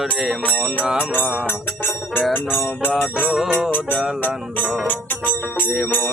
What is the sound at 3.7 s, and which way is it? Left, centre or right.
Music, left.